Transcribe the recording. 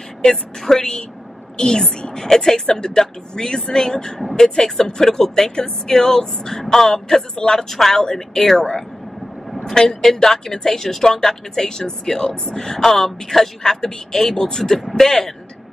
It's pretty easy. It takes some deductive reasoning. It takes some critical thinking skills, because it's a lot of trial and error. And documentation, strong documentation skills, because you have to be able to defend.